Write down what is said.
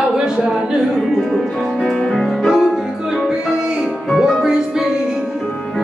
I wish I knew who he could be, worries me.